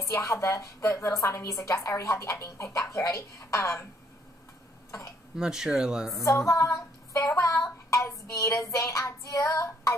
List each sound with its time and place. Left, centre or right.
0.0 s a woman's voice: left
5.4 s speech: centre
6.2 s a woman's voice: left